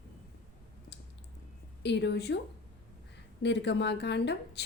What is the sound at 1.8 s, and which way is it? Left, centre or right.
A woman's voice, left.